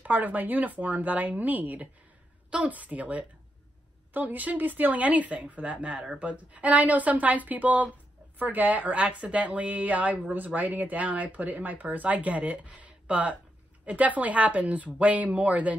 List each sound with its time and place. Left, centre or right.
0.0 s speech: right